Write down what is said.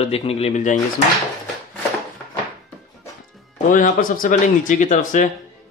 देखने के लिए मिल जाएंगे इसमें। तो यहाँ पर सबसे पहले नीचे की तरफ से।